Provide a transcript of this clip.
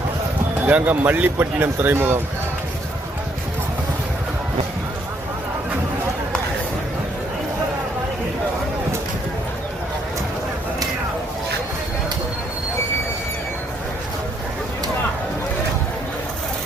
இதாங்க மல்லிப்பட்டினம் துறைமுகம்.